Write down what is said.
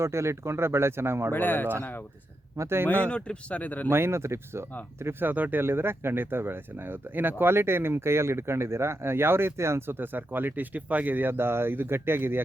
ಹತೋಟಿಯಲ್ಲಿ ಇಟ್ಕೊಂಡ್ರೆ ಬೆಳೆ ಚೆನ್ನಾಗಿ ಬೆಳೆ ಮಾಡ್ಬೋದಲ್ವಾ? ಚೆನ್ನಾಗಾಗುತ್ತೆ ಸರ್. ಮತ್ತೆ ಇನ್ನು ಮೈನು ಟ್ರಿಪ್ಸ್ ಸರ್ ಇದರಲ್ಲಿ. ಮೈನು ತ್ರಿಪ್ಸು. ತ್ರಿಪ್ಸ್ ಹತೋಟಿಯಲ್ಲಿದ್ರೆ ಖಂಡಿತ ಬೆಳೆ ಚೆನ್ನಾಗಿರುತ್ತೆ. ಇನ್ನು ಕ್ವಾಲಿಟಿ ನಿಮ್ಮ ಕೈಯಲ್ಲಿ ಇಟ್ಕೊಂಡಿದ್ದೀರಾ, ಯಾವ ರೀತಿ ಅನ್ಸುತ್ತೆ sir? Quality stiff ಆಗಿದೆಯಾ, ಇದು ಗಟ್ಟಿಯಾಗಿದೆಯಾ?